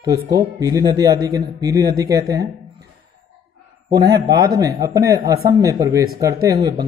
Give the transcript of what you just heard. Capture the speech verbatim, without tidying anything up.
तो इसको पीली नदी आदि के पीली नदी कहते हैं। पुनः बाद में अपने असम में प्रवेश करते हुए।